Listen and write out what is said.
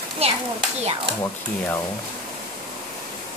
เนี่ยหัวเขียว หัวเขียว